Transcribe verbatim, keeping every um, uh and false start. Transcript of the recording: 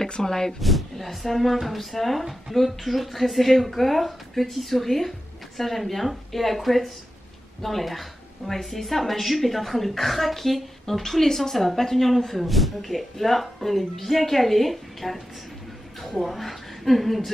Avec son live. Là, sa main comme ça, l'autre toujours très serrée au corps, petit sourire, ça j'aime bien. Et la couette dans l'air. On va essayer ça. Ma jupe est en train de craquer dans tous les sens, ça va pas tenir long feu. Ok, là on est bien calé. quatre, trois, deux.